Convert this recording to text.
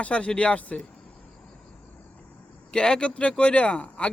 আসার সেটি আসছে। কে একত্রে কইরা।